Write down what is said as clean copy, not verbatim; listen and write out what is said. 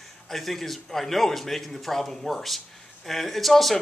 I think I know is making the problem worse. And it's also